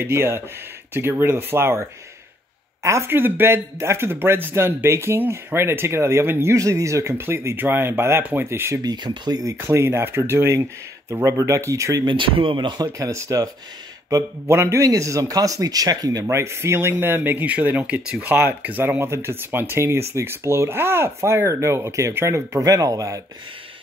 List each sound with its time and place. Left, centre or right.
0.0 s speech: right
3.1 s speech: right
6.5 s speech: right
8.8 s speech: right
9.6 s speech: right
12.6 s speech: right
13.1 s speech: right
14.5 s speech: right
16.3 s speech: right